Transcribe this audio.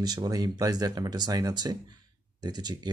ইংলিশে বলা implies that নামে একটা সাইন আছে, দেখতে ঠিক।